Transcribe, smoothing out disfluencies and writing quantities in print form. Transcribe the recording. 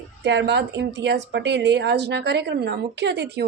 ત્યારબાદ ઇમ્તિયાઝ પટેલે આજના કાર્યક્રમના મુખ્ય અતિથિઓ.